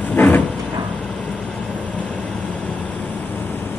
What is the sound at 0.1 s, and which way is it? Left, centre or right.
Vehicle, left.